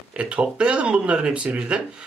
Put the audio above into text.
Toplayalım bunların hepsini birden.